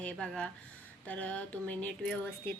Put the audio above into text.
बघा. तर तुम्ही नीट व्यवस्थित.